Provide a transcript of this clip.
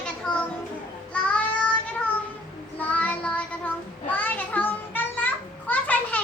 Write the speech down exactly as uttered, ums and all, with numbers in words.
กระทง ลอยลอยกระทง ลอยลอยกระทง ลอยกระทงกันแล้วขอเชิญแห่ง